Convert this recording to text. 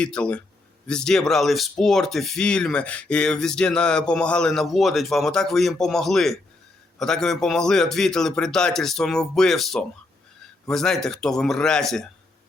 Везде брали в спорт, і в фільми, і везде помогали наводить вам. Отак ви їм помогли. Отак ви їм помогли, отвітили предательством і вбивством. Ви знаєте, хто ви, мразі?